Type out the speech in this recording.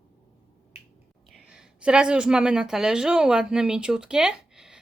Zrazy już mamy na talerzu, ładne, mięciutkie.